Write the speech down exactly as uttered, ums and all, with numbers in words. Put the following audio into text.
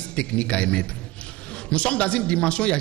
Technique à émettre. Nous sommes dans une dimension ya.